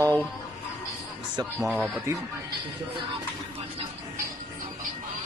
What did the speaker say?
What's up, mga kapatid?